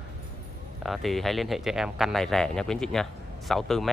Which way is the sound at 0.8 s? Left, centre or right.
Centre.